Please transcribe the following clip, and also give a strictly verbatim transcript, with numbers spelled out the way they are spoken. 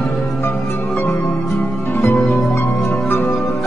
(no speech)